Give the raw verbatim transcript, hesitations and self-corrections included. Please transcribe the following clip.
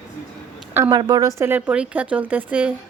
আমার বড় ছেলের পরীক্ষা চলতেছে।